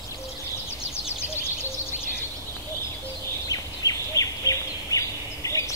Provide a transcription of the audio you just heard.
(no speech)